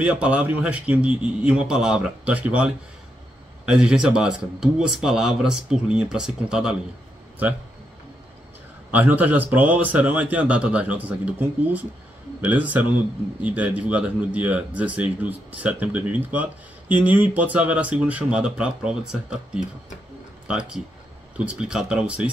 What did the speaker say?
Meia palavra e um restinho e uma palavra. Tu acha que vale? A exigência básica, duas palavras por linha para ser contada a linha, certo? As notas das provas serão, aí tem a data das notas aqui do concurso, beleza? Serão divulgadas no dia 16 de setembro de 2024 e em nenhuma hipótese haverá segunda chamada para a prova dissertativa. Tá aqui, tudo explicado para vocês.